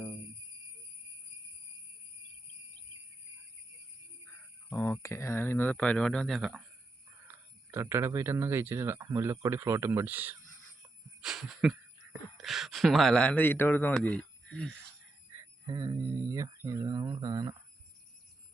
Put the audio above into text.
Okay, ഏതായാലും ഇന്നത്തെ പരിപാടി മതിയാക്കാം. തൊട്ടടെ പോയിട്ടൊന്നും കഴിച്ചിട്ടില്ല. മുല്ലക്കൊടി ഫ്ലോട്ടും പഠിച്ചു മലാന്റെ തീറ്റ കൊടുത്താൽ മതിയായി. അയ്യോ, ഇതാണ് സാധനം.